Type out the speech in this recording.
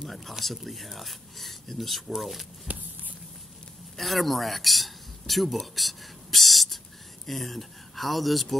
Might possibly have in this world. Adam Rack's two books, Psst, and How This Book